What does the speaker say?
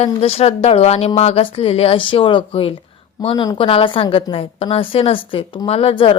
अंधश्रद्धाळू आणि मागासलेले अशी ओळख होईल म्हणून कोणाला सांगत नाहीत. पण असे नसते. तुम्हाला जर